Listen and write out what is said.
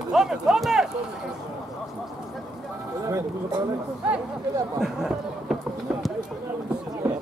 Πάμε, πάμε!